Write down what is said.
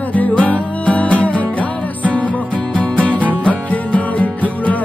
ではカラスも負けないくら。